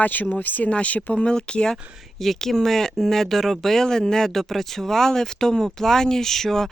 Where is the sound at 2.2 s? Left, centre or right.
Centre.